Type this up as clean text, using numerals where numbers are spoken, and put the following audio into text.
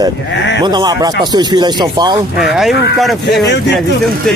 Manda um abraço para seus filhos aí em São Paulo. É, aí o cara fez uma entrevista, eu não sei.